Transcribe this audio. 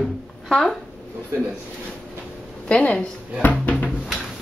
Huh? Go fitness. Fitness? Yeah.